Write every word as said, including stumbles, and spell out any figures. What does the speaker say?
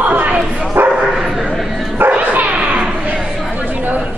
Did you know?